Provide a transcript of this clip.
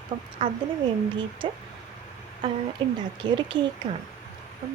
അപ്പം അതിന് വേണ്ടിയിട്ട് ഉണ്ടാക്കിയൊരു കേക്കാണ്. അപ്പം.